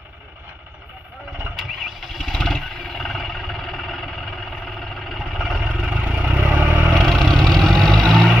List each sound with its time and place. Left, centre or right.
1.8 s vehicle: centre
5.7 s vehicle: centre
6.9 s vehicle: centre